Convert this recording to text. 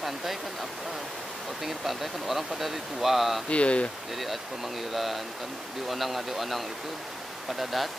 Pantai kan apa? Kalau pinggir pantai kan orang pada ritual. Iya. Jadi ada pemanggilan kan di onang itu pada datang.